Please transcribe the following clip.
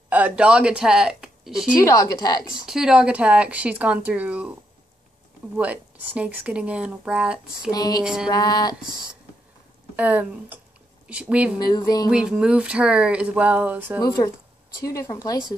A dog attack. Two dog attacks. Two dog attacks. She's gone through, what, snakes getting in, rats getting in. Snakes, rats. We've moved her as well. So moved her two different places.